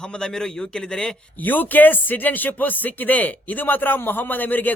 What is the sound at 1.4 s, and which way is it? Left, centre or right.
A man's voice, left.